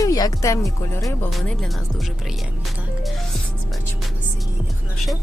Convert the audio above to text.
Як темні кольори, бо вони для нас дуже приємні. Так? Бачимо на сидіннях нашивку.